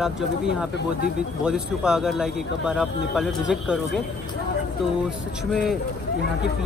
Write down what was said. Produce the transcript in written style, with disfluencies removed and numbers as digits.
आप जब भी यहाँ पे बौद्ध स्तूपा अगर लाइक एक बार आप नेपाल में विज़िट करोगे तो सच में यहाँ की।